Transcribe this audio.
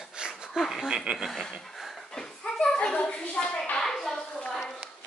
Hat ja Aber ich hat ja gar nicht aufgeräumt.